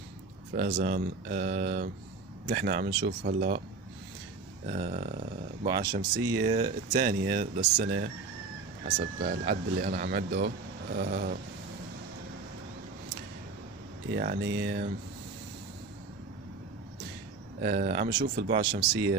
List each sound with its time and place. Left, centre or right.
0.6 s speech: right
4.6 s speech: right
14.1 s speech: right
17.6 s speech: right
18.6 s speech: centre